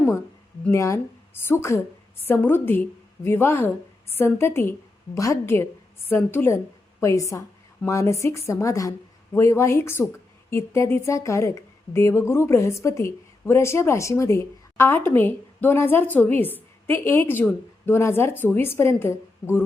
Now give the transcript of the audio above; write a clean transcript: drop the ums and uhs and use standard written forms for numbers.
ज्ञान, सुख, समृद्धी, विवाह, संतती, भाग्य, संतुलन, पैसा, मानसिक समाधान, वैवाहिक सुख इत्यादीचा कारक देवगुरु बृहस्पती वृषभ राशीमध्ये 8 मे 2024 ते 1 जून 2024पर्यंत गुरु.